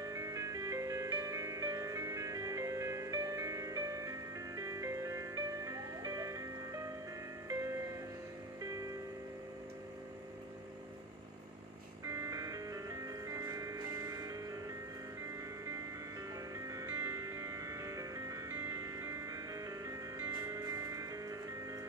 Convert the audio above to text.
(no speech)